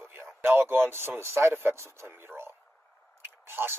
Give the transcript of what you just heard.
Now I'll go on to some of the side effects of clenbuterol. Possible.